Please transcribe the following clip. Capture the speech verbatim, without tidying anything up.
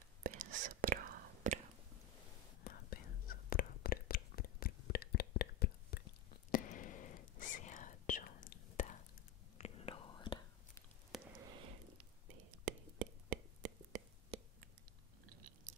Penso proprio, ma penso proprio, proprio, proprio, proprio, proprio sia giunta l'ora di, di, di, di, di, di.